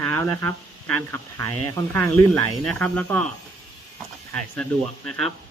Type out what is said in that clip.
ช้านะครับ การขับถ่ายค่อนข้างลื่นไหลนะครับ แล้วก็ ถ่ายสะดวกนะครับ